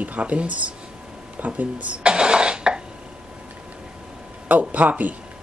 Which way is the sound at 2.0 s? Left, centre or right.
Right.